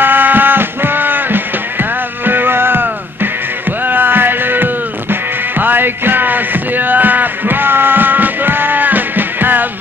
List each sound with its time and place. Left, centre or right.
0.0 s music: right